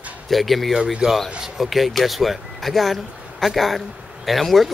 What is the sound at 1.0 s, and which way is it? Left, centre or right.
Speech, centre.